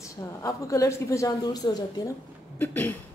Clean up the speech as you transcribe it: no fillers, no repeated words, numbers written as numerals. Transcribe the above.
अच्छा, आपको कलर्स की पहचान दूर से हो जाती है ना।